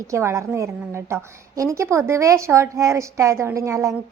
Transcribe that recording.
വളർന്നു വരുന്നുണ്ട് കേട്ടോ. എനിക്ക് പൊതുവേ ഷോർട്ട് ഹെയർ ഇഷ്ടമായതുകൊണ്ട് ഞാൻ ലെങ്ത്.